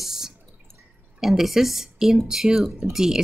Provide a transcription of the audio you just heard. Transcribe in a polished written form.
And this is in 2D.